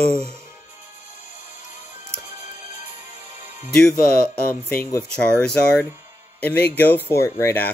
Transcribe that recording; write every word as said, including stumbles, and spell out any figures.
Do the um thing with Charizard, and they go for it right after.